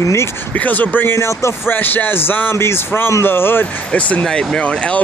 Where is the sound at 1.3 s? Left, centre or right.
Left.